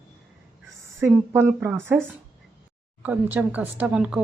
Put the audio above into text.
Simple process, కొంచెం కష్టం అనుకో.